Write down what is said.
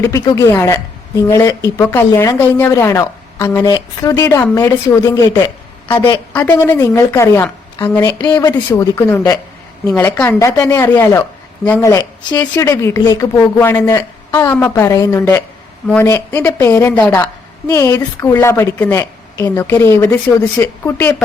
പേടിപ്പിക്കുകയാണ്. നിങ്ങള് ഇപ്പോ കല്യാണം കഴിഞ്ഞവരാണോ? അങ്ങനെ ശ്രുതിയുടെ അമ്മയുടെ ചോദ്യം കേട്ട് അതെ, അതെങ്ങനെ നിങ്ങൾക്കറിയാം? അങ്ങനെ രേവതി ചോദിക്കുന്നുണ്ട്. നിങ്ങളെ കണ്ടാ തന്നെ അറിയാലോ ഞങ്ങളെ ചേച്ചിയുടെ വീട്ടിലേക്ക് പോകുവാണെന്ന് ആ അമ്മ പറയുന്നുണ്ട്. മോനെ, നിന്റെ പേരെന്താടാ? നീ ഏത് സ്കൂളിലാ പഠിക്കുന്നേ എന്നൊക്കെ രേവതി ചോദിച്ച് കുട്ടിയെ.